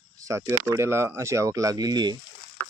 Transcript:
सातव्या तोड्याला अशी आवक लागलेली आहे.